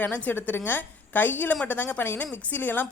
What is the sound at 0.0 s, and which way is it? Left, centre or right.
A woman's voice, left.